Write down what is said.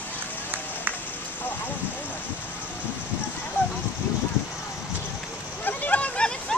Oh, I don't blame her. How many more minutes?